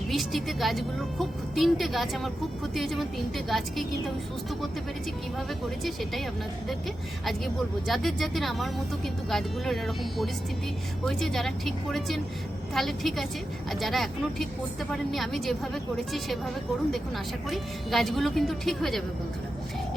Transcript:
বৃষ্টিতে গাছগুলোর খুব, তিনটে গাছ আমার খুব ক্ষতি হয়েছে এবং তিনটে গাছকেই কিন্তু আমি সুস্থ করতে পেরেছি। কিভাবে করেছি সেটাই আপনাদেরকে আজকে বলবো। যাদের যাদের আমার মতো কিন্তু গাছগুলোর এরকম পরিস্থিতি হয়েছে, যারা ঠিক করেছেন তাহলে ঠিক আছে, আর যারা এখনও ঠিক করতে পারেননি, আমি যেভাবে করেছি সেভাবে করুন। দেখুন আশা করি গাছগুলো কিন্তু ঠিক হয়ে যাবে বন্ধুরা।